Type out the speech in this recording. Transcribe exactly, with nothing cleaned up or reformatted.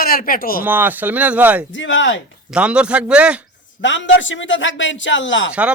পেটো। মাশাআল্লাহ মিনাজ ভাই। জি ভাই। দাম দর থাকবে? দাম দর সীমিত থাকবে ইনশাআল্লাহ। সারা।